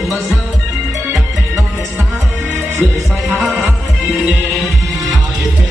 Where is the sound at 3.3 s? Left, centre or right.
Right.